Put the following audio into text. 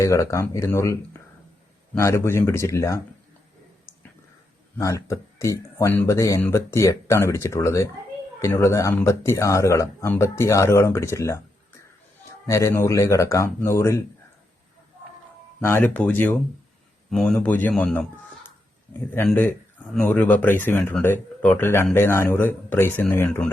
കടക്കാം. 200-ൽ 4 0 പിടിച്ചിട്ടില്ല. 49 88 ആണ് പിടിച്ചിട്ടുള്ളത്. പിന്നുള്ളത് 56 കളം. 56 കളം പിടിച്ചിട്ടില്ല. നേരെ 100-ലേക്ക് കടക്കാം. 100-ൽ 4 0-ഉം 3 0 1-ഉം രണ്ട് 100 രൂപ പ്രൈസ് വീണിട്ടുണ്ട്. ടോട്ടൽ 2400 പ്രൈസ് ഇന്ന് വീണിട്ടുണ്ട്.